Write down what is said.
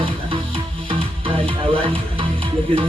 Alright. You can.